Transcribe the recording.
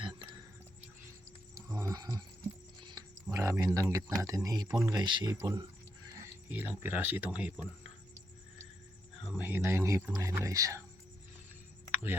Marami yung danggit natin. Hipon guys, hipon. Ilang piraso itong hipon. Mahina yung hipon ngayon guys. Ayan.